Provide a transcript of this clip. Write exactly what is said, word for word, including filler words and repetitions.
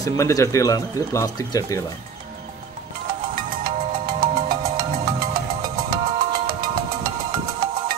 Cement ചട്ടികളാണ്, ഇത് plastic ചട്ടികളാണ്.